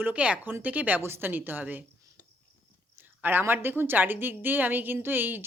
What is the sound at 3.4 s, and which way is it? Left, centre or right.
A woman's voice, right.